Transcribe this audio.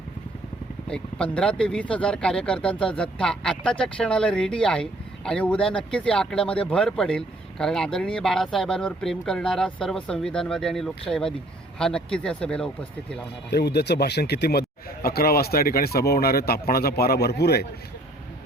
एक 15 ते 20 हजार कार्यकर्त्यांचा जथ्था आत्ताच्या क्षणाला रेडी आहे आणि उद्या नक्कीच या आकड्यामध्ये भर पडेल, कारण आदरणीय बाळासाहेबांवर प्रेम करणारा सर्व संविधानवादी आणि लोकशाहीवादी हा नक्कीच या सभेला उपस्थिती लावणार आहे. ते उद्याचं भाषण किती 11 वाजता या ठिकाणी सभा होणार आहे. तापमानाचा पारा भरपूर आहे.